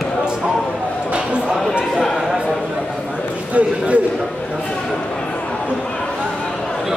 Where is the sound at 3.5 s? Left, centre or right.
Right.